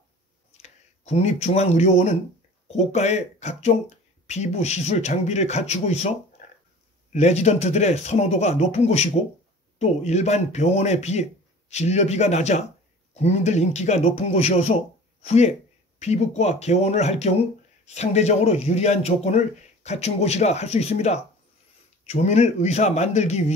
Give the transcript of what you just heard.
국립중앙의료원은 고가의 각종 피부 시술 장비를 갖추고 있어 레지던트들의 선호도가 높은 곳이고 또 일반 병원에 비해 진료비가 낮아 국민들 인기가 높은 곳이어서 후에 피부과 개원을 할 경우 상대적으로 유리한 조건을 갖춘 곳이라 할 수 있습니다. 조민을 의사 만들기 위해.